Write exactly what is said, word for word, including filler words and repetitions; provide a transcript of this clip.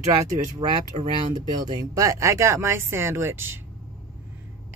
Drive-thru is wrapped around the building, but I got my sandwich.